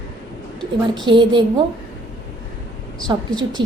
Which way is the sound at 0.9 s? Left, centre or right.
Centre.